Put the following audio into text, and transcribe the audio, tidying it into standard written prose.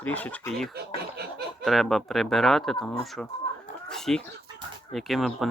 Трішечки їх треба прибирати, тому що всіх, якими б вони